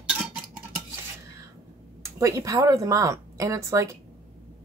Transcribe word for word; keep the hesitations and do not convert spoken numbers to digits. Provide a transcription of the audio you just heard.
But you powder them up, and it's like,